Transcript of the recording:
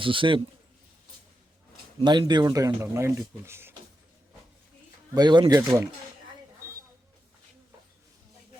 Same 90 ఉంటాయండి, 90 poles. Buy one get one.